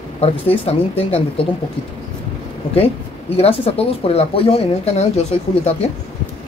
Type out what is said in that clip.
Para que ustedes también tengan de todo un poquito. ¿Ok? Y gracias a todos por el apoyo en el canal. Yo soy Julio Tapia.